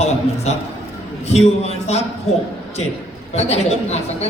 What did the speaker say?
แบบเหมือนสักคิวประมาณสัก6 7 ตั้งแต่ เป็นต้น 6อ่ะสักตั้ง